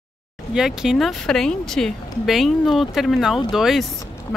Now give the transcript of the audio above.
E aqui na frente, bem no Terminal 2,